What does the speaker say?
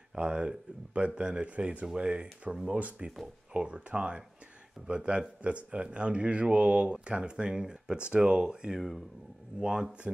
But then it fades away for most people over time. But that's an unusual kind of thing, but still you want to